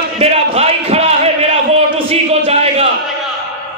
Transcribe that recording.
मेरा भाई खड़ा है, मेरा वोट उसी को जाएगा।